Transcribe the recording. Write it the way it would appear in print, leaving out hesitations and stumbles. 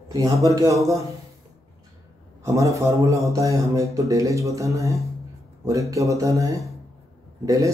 तो यहाँ पर क्या होगा, हमारा फार्मूला होता है, हमें एक तो डेल एच बताना है और एक क्या बताना है, डेल।